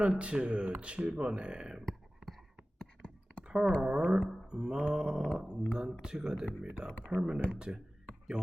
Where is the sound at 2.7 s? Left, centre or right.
Centre.